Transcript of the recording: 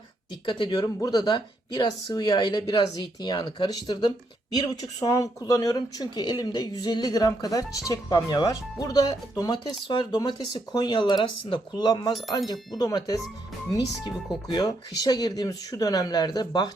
Dikkat ediyorum. Burada da biraz sıvı yağ ile biraz zeytinyağını karıştırdım. 1,5 soğan kullanıyorum çünkü elimde 150 gram kadar çiçek bamya var. Burada domates var. Domatesi Konyalılar aslında kullanmaz ancak bu domates mis gibi kokuyor. Kışa girdiğimiz şu dönemlerde bahçe